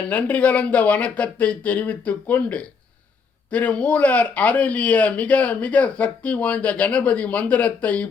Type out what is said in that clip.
நன்றி கலந்த வணக்கத்தை தெரிவித்துக் கொண்டு திருமூலர் அருளிய மிக மிக சக்தி வாய்ந்த கணபதி மந்திரத்தை.